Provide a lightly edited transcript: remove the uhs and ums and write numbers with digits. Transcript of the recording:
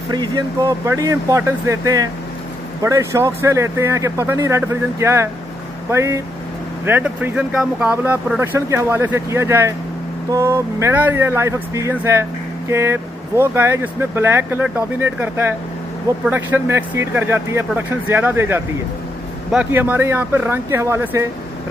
Friesian को बड़ी importance देते हैं, बड़े शौक से लेते हैं कि पता नहीं रेड फ्रीजियन क्या है। भाई रेड फ्रीजियन का मुकाबला प्रोडक्शन के हवाले से किया जाए तो मेरा ये लाइफ एक्सपीरियंस है कि वो गाय जिसमें black colour dominate करता है वो प्रोडक्शन में एक्सीड कर जाती है, प्रोडक्शन ज़्यादा दे जाती है। बाकी हमारे यहाँ पर रंग के हवाले से।